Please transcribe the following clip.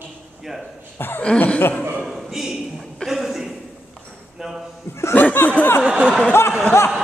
Yes. E, empathy. No.